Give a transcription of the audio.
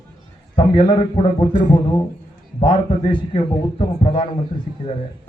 ತಮ್ಗೆಲ್ಲರಿಗೂ ಕೂಡ ಗೊತ್ತಿರ್ಬೋದು, ಭಾರತ ದೇಶಕ್ಕೆ ಒಬ್ಬ ಉತ್ತಮ ಪ್ರಧಾನಮಂತ್ರಿ ಸಿಕ್ಕಿದ್ದಾರೆ.